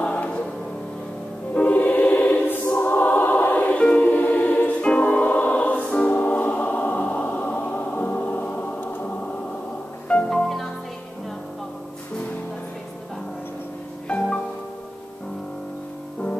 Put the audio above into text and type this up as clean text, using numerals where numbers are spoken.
I cannot say enough about that space in the back.